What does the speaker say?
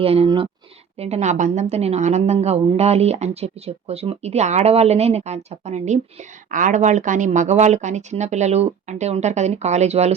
అని, లేదంటే నా బంధంతో నేను ఆనందంగా ఉండాలి అని చెప్పి చెప్పుకోవచ్చు. ఇది ఆడవాళ్ళనే నేను చెప్పనండి, ఆడవాళ్ళు కానీ మగవాళ్ళు కానీ చిన్నపిల్లలు అంటే ఉంటారు కదండి, కాలేజ్ వాళ్ళు.